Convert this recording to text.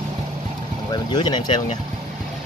Mình quay bên dưới cho anh em xem luôn nha.